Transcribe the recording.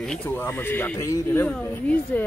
He told how much he got paid and everything. He said.